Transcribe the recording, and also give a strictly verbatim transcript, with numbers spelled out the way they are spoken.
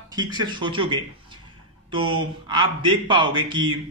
ठीक से सोचोगे तो आप देख पाओगे कि।